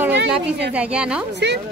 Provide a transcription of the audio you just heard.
Los lápices de allá, ¿no? Sí.